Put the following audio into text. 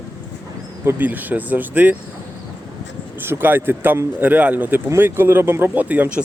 Побільше. Завжди шукайте там реально. Типу, ми коли робимо роботу, я вам чесно.